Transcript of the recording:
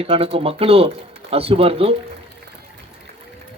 ಕಾರಣಕ್ಕೂ ಮಕ್ಕಳು ಹಸಿಬಾರ್ದು.